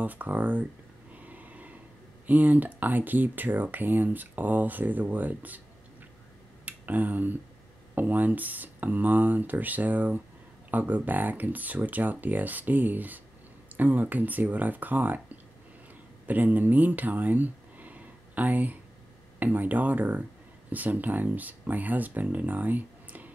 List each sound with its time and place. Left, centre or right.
0.0 s speech: right
1.1 s a sound: right
2.2 s speech: right
6.6 s speech: right